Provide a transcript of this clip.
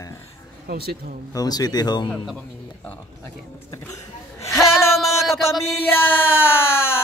Home sweet home. Home sweetie home. Kapamilya. Oo. Okay. Hello mga kapamilya!